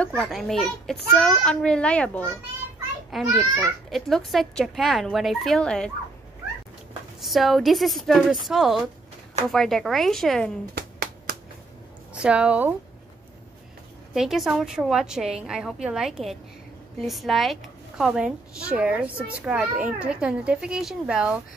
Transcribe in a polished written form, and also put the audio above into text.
Look what I made. It's so unreliable and beautiful. It looks like Japan when I feel it. So this is the result of our decoration. So thank you so much for watching. I hope you like it. Please like, comment, share, subscribe, and click the notification bell.